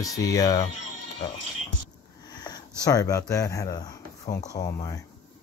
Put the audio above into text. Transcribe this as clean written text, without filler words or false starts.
The oh, sorry about that. Had a phone call on my